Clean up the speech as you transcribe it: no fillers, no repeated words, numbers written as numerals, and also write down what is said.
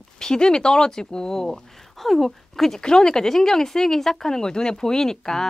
비듬이 떨어지고 이거 그러니까 이제 신경이 쓰이기 시작하는 걸 눈에 보이니까.